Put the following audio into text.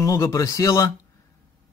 Немного просела.